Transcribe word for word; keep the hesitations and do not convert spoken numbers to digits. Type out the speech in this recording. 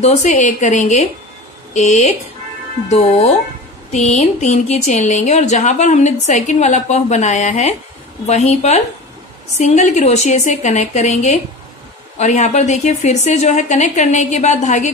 दो से एक करेंगे, एक दो तीन, तीन की चेन लेंगे और जहां पर हमने सेकंड वाला पफ बनाया है वहीं पर सिंगल क्रोशिया से कनेक्ट करेंगे। और यहाँ पर देखिए फिर से जो है कनेक्ट करने के बाद धागे।